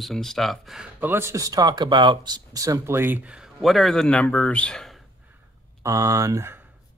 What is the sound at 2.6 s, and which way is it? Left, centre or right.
Speech, right.